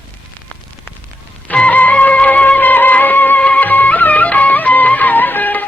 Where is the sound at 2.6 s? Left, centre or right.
Left.